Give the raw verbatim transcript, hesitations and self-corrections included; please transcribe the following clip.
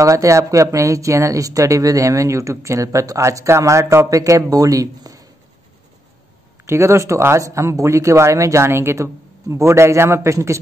स्वागत है आपके अपने ही channel study with Hemendra YouTube channel पर। तो आज का हमारा टॉपिक है बोली। ठीक है दोस्तों, आज हम बोली के बारे में जानेंगे। तो बोर्ड एग्जाम में प्रश्न किस